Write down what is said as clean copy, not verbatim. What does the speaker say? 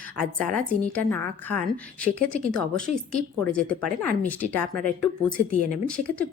আর যারা চিনিটা না খান সেক্ষেত্রে কিন্তু অবশ্যই স্কিপ করে যেতে পারেন, আর মিষ্টিটা আপনারা একটু বুঝে দিয়ে নেবেন, সেক্ষেত্রে।